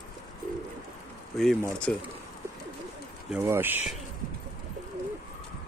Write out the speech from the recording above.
İyi martı. Yavaş.